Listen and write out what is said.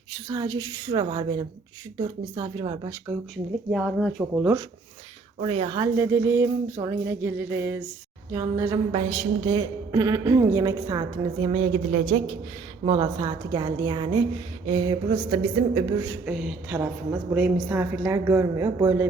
Şu sadece şura var benim. Şu 4 misafir var. Başka yok şimdilik. Yarına çok olur. Orayı halledelim. Sonra yine geliriz. Canlarım, ben şimdi yemek saatimiz, yemeğe gidilecek. Mola saati geldi yani. Burası da bizim öbür tarafımız. Burayı misafirler görmüyor. Böyle.